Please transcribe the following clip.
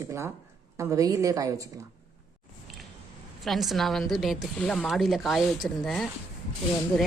வச்சுக்கலாம். நம்ம வெயிலே காய வச்சுக்கலாம். ஃப்ரெண்ட்ஸ், நான் வந்து நேற்று ஃபுல்லாக மாடியில் காய வச்சுருந்தேன். இது வந்து.